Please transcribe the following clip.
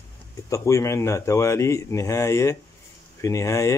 التقويم عندنا توالي، نهاية في نهاية.